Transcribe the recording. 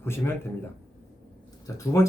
보시면 됩니다. 자, 두 번째.